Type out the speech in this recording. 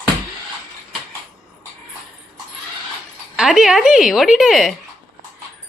ஆதி ஆதி ஓடிடு.